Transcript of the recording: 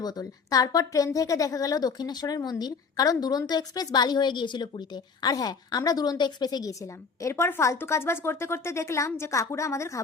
বোতল। তারপর ট্রেন থেকে দেখা গেল দক্ষিণেশ্বরের মন্দির, কারণ দুরন্ত এক্সপ্রেস বালি হয়ে গিয়েছিল পুরীতে। আর হ্যাঁ, আমরা দুরন্ত এক্সপ্রেসে গিয়েছিলাম। এরপর ফালতু কাজবাজ করতে করতে দেখলাম যে কাকুরা আমাদের খাবার।